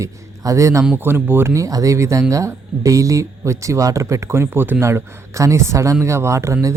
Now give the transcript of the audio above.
అదే నమ్ముకొని బోర్ని అదే విధంగా డైలీ వచ్చి వాటర్ పెట్టుకొని పోతున్నాడు. కానీ సడన్గా వాటర్ అనేది.